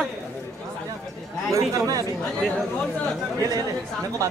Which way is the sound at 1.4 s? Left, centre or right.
Right.